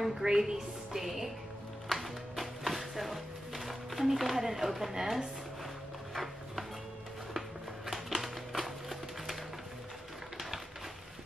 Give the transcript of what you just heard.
Gravy steak. So let me go ahead and open this.